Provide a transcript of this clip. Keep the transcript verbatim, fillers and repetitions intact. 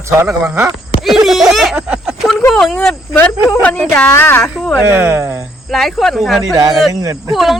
สอนแล้วก็ว่าฮะ อีหลีคุณครูเงิดเบิร์ดครูพนิดาครู เออ หลายคน ครู ค่ะ พนิดาก็ยังเงิน ครูโรง